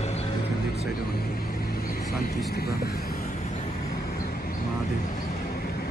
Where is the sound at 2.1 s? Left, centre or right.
Left.